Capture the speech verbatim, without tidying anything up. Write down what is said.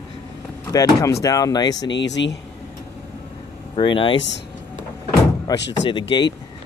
Bed comes down nice and easy. Very nice. Or I should say the gate.